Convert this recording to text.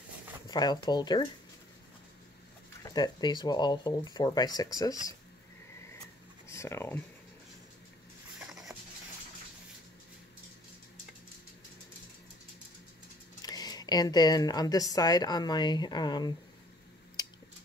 File folder that these will all hold 4x6s. So, and then on this side, on my